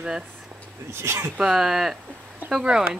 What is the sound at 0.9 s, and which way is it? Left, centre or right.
Speech, right.